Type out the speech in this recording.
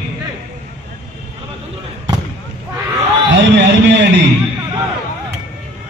அருமை அருமையான அடி.